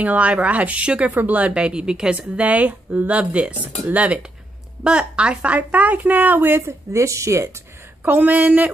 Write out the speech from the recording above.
Alive, or I have sugar for blood, baby, because they love this. Love it. But I fight back now with this shit. Coleman.